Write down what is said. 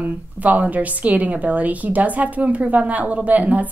Wallander's skating ability. He does have to improve on that a little bit, and that's